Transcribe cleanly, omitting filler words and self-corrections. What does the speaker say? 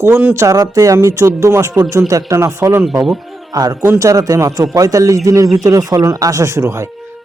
কোন চারাতে আমি 14 মাস পর্যন্ত একটানা ফলন পাবো আর কোন চারাতে মাত্র 45 দিনের ভিতরে ফলন আসা শুরু হয়।